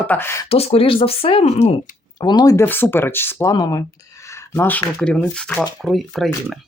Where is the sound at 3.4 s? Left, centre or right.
Left.